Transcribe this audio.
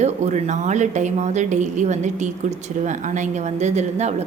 ஒரு 4 டைமாவது டெய்லி வந்து டீ குடிச்சிருவேன். ஆனால் இங்கே வந்ததுலேருந்து அவ்வளோ.